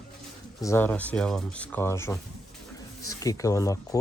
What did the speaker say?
Зараз я вам скажу, скільки вона коштує.